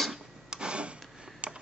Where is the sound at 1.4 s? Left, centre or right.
Right.